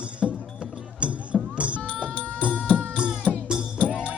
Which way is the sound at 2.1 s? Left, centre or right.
Left.